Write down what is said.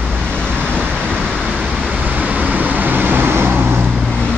(no speech)